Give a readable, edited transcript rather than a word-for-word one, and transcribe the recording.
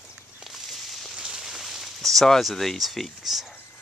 The size of these figs.